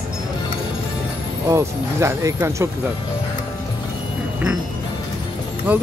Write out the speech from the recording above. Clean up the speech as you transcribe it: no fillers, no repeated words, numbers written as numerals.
Olsun, güzel. Ekran çok güzel. Ne oldu?